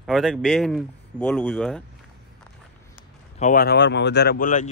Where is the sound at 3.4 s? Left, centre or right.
Left.